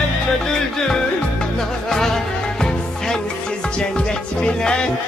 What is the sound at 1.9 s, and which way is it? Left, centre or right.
Music, centre.